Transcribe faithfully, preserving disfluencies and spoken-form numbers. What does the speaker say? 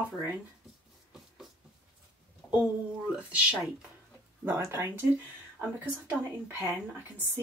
Covering all of the shape that I painted, and because I've done it in pen, I can see.